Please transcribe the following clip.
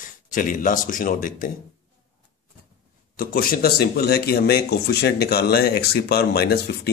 चलिए last question और देखते हैं। तो क्वेश्चन का सिंपल है कि हमें कोफिशिएंट निकालना है x की पावर -15।